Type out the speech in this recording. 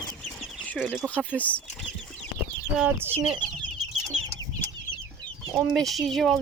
Şöyle bir kafes. Rahat içine 15 civciv.